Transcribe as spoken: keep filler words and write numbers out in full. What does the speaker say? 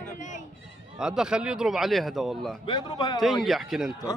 هذا خليه يضرب عليها ده والله. بيضربها يا راجل. تنجح كده انت.